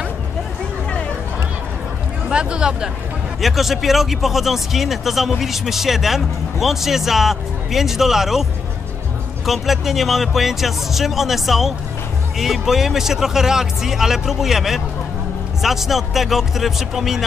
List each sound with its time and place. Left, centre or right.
2.2 s speech: centre
3.3 s speech: centre
9.5 s speech: centre